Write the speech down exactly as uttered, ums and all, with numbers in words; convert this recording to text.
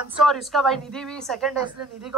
और इसका भाई निधि भी सेकंड है, इसलिए निधि को।